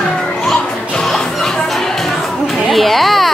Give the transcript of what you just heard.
Yeah.